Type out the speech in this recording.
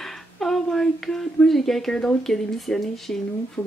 Oh my God, moi j'ai quelqu'un d'autre qui a démissionné chez nous. Faut